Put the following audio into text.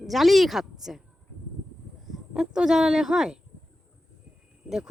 জ্বালিয়ে খাচ্ছে। এত জ্বালালে হয়? দেখুন।